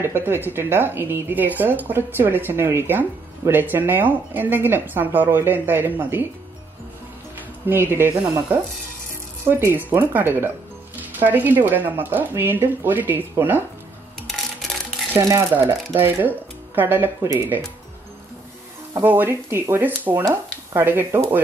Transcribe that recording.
അടുപ്പത്ത് വെച്ചിട്ടുണ്ട്. ഇനി ഇതിലേക്ക് കുറച്ച് വെളിച്ചെണ്ണ ഒഴിക്കാം. വെളിച്ചെണ്ണയോ എന്തെങ്കിലും സൺഫ്ലവർ ഓയിലോ എന്തായാലും മതി. ഇനി ഇതിലേക്ക് നമുക്ക് ഒരു ടീസ്പൂൺ കടുകിടാം. കടുകിന്റെ കൂടെ നമുക്ക് വീണ്ടും ഒരു ടീസ്പൂണ് ചനാദാല, അതായത് കടലപ്പുരയില്ലേ, അപ്പോൾ ഒരു സ്പൂണ് കടുകിട്ടു.